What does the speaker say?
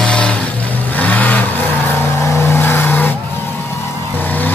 (no speech)